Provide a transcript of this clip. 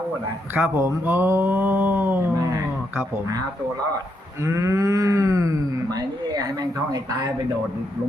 นะ ครับผม โอ้ ใช่ไหม ครับผม หาตัวรอด อืม สมัยนี้ให้แม่งท้องไอ้ตายไปโดดลง